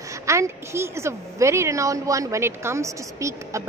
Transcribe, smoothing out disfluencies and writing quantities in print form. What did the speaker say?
And he is a very renowned one when it comes to speak about.